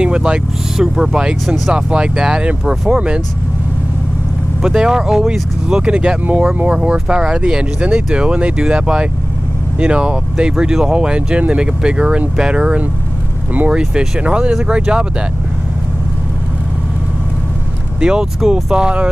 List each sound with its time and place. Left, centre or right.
0.0 s speech: centre
2.9 s speech: centre
4.6 s speech: centre
18.0 s speech: centre